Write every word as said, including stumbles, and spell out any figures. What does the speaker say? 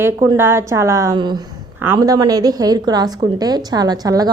లేకుండా చాలా ఆముదం అనేది హెయిర్కు రాసుకుంటే చాలా చల్లగా.